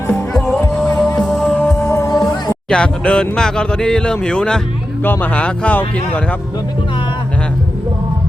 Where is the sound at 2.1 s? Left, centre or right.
Left.